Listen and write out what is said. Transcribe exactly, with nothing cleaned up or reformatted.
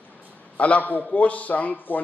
Ala ko ko san.